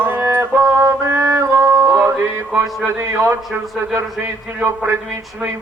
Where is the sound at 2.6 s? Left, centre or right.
Right.